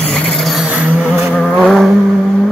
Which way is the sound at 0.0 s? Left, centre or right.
Centre.